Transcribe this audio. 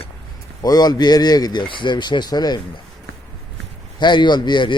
O yol bir yere gidiyor. Size bir şey söyleyeyim mi? Her yol bir yere.